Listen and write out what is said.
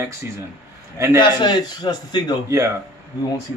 Next season. And then that's the thing though. Yeah. We won't see.